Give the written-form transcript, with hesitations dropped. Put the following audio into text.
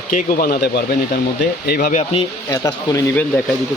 কেকও বানাতে পারবেন এটার মধ্যে। এইভাবে আপনি অ্যাটাচ করে নেবেন, দেখাই দিতে।